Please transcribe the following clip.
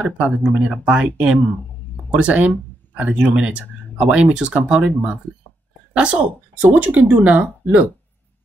Multiply the denominator by m. What is the m? At the denominator. Our m, which is compounded monthly. That's all. So what you can do now, look.